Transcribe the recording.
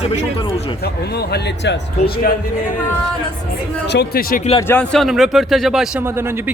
5-10 tane olacak. Onu halledeceğiz. Hoş geldiniz. Nasılsınız? Çok teşekkürler. Cansu Hanım, röportaja başlamadan önce bir